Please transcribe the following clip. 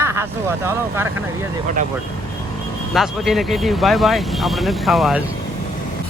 હાસુ વાત. હાલો, કારખાના વ્યા જાય ફટાફટ. નાશપતિને કહી દીધું બાય બાય, આપણે નથી ખાવા આજ.